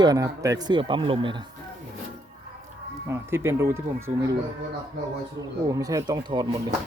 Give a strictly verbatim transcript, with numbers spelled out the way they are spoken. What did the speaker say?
นะครับแตกเสื้อปั๊มลมเลยนะ อ่าที่เป็นรูที่ผมซูมให้ดูนะ โอ้ไม่ใช่ต้องถอดหมดเลย